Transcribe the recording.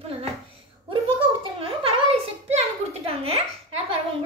ஒரு பக்கம் கொடுத்துருக்காங்க, பரவாயில்ல, செட் பிளான் கொடுத்துட்டாங்க. ஆனால் பரவாயில்ல.